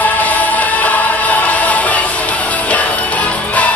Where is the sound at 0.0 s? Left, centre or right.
Left.